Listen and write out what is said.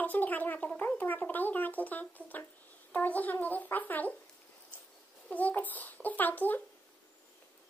Collection दिखा रही हूँ आप लोगों को, तो आप लोग बताइएगा ठीक है ठीक है। तो ये है मेरी फर्स्ट साड़ी, ये कुछ इस टाइप की है।